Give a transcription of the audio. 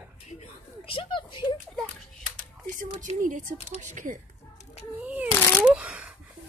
This is what you need. It's a plush kit. Ew.